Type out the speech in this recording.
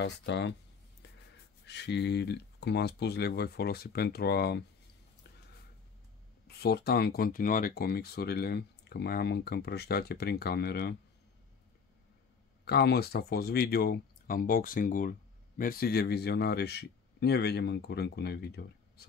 Asta și, cum am spus, le voi folosi pentru a sorta în continuare comicsurile, că mai am încă împrăștiate prin cameră. Cam ăsta a fost video, unboxing-ul. Mersi de vizionare și ne vedem în curând cu noi videouri.